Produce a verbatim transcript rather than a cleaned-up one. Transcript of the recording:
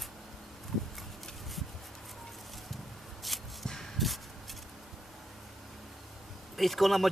It's gonna.